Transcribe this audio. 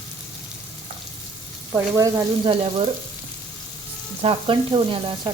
पडवळ घालून झाल्यावर झाकण ठेवून याला असा.